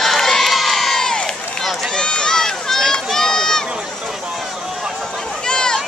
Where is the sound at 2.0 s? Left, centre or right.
Left.